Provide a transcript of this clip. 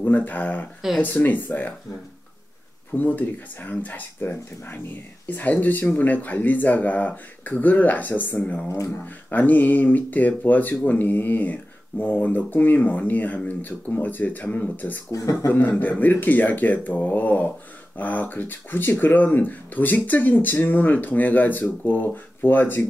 누구나 다 할 수는 있어요. 부모들이 가장 자식들한테 많이 해요. 이 사연 주신 분의 관리자가 그거를 아셨으면, 아니 밑에 부하 직원이 뭐 너 꿈이 뭐니 하면 저 꿈 어제 잠을 못 자서 꿈을 못 꿨는데 뭐 이렇게 이야기해도, 아 그렇지, 굳이 그런 도식적인 질문을 통해 가지고 부하 직원